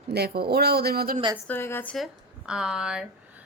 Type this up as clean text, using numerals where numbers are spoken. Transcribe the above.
দেখো ওরা ওদের মতন ব্যস্ত হয়ে গেছে। আর